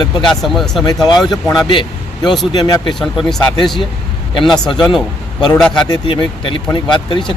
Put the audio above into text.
લગભગ આ સમય થવા આવ્યો છે 1:45, ત્યાં સુધી અમે આ પેશન્ટોની સાથે છીએ. એમના સ્વજનો બરોડા ખાતેથી અમે ટેલિફોનિક વાત કરી છે.